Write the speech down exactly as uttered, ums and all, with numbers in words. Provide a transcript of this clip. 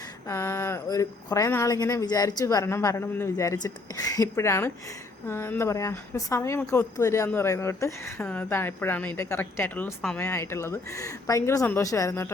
ആ, ഒരു കുറേ നാളിങ്ങനെ വിചാരിച്ചു വരണം വരണമെന്ന് വിചാരിച്ചിട്ട് ഇപ്പോഴാണ്, ആ, എന്താ പറയുക, സമയമൊക്കെ ഒത്തു വരിക എന്ന് പറയുന്നത് തൊട്ട് അതാണ് ഇപ്പോഴാണ് ഇതിന്റെ കറക്റ്റായിട്ടുള്ള സമയമായിട്ടുള്ളത്. ഭയങ്കര സന്തോഷമായിരുന്നു കേട്ടോ.